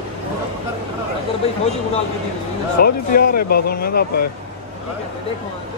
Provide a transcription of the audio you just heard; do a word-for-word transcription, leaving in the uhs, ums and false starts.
अगर भाई फौजी गुनाल की दी। फौजी तैयार है बस हुन वेंदा पे। देखो।